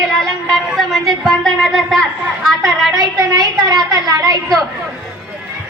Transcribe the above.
अलंकाराचं म्हणजेच बंधनाचा साथ. आता रडायचं नाही तर आता लढायचं.